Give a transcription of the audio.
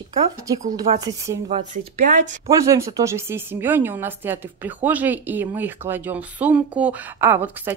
Артикул 2725. Пользуемся тоже всей семьей, они у нас стоят и в прихожей, и мы их кладем в сумку. А, вот, кстати,